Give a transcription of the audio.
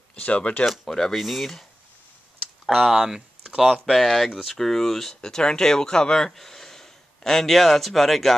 Silvertip, whatever you need. The cloth bag, the screws, the turntable cover, and yeah, that's about it, guys.